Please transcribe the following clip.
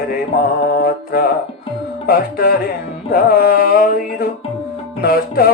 ಮಾತ್ರ ಅಷ್ಟರಿಂದ ಇದು ನಷ್ಟ.